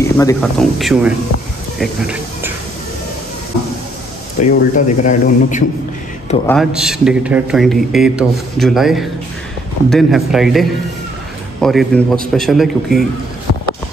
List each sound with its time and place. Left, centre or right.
0.0 s a man's voice: centre
1.8 s a sound: centre
4.4 s speech: left
6.4 s a man's voice: centre